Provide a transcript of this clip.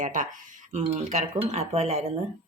കേട്ടോ. കറക്കും. അപ്പോൾ എല്ലാവരും ഒന്ന്.